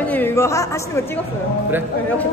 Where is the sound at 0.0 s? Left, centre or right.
Centre.